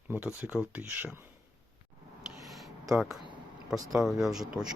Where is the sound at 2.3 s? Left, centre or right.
Centre.